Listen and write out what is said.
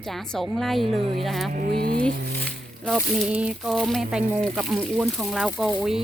จ๋า2 ไร่เลยนะคะอุ้ย รอบนี้ก็แม่แตงโมกับหมูอ้วนของเราก็อุ้ย